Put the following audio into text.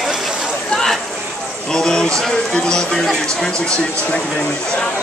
All those people out there in the expensive seats, thank you very much.